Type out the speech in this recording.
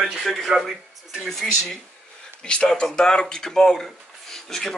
Beetje gekkigheid met die televisie. Die staat dan daar op die commode. Dus ik heb